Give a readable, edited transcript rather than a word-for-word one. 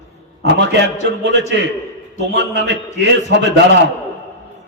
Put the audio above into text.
আমাকে একজন বলেছে তোমার নামে কেস হবে, দাঁড়াও।